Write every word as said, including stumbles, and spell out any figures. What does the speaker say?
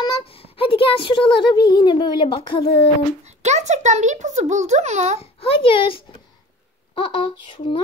Tamam, hadi gel şuralara bir yine böyle bakalım. Gerçekten bir ipucu buldun mu? Hayır. Aa, şunlar.